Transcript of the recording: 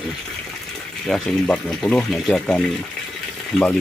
Ya, sehingga baknya penuh nanti akan kembali.